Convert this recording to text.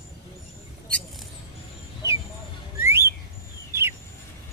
(no speech)